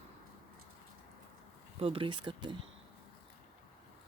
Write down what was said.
Побризкати.